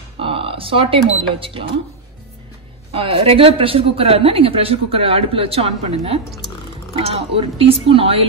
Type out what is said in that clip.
சாட்டே மோடில் வச்சுக்கலாம். ரெகுலர் ப்ரெஷர் குக்கராக இருந்தால் நீங்கள் ப்ரெஷர் குக்கரை அடுப்பில் வச்சு ஆன் பண்ணுங்கள். ஒரு டீஸ்பூன் ஆயில்.